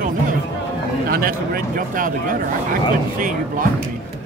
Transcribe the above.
Don't know. Unless it jumped out of the gutter. I couldn't see. You blocked me.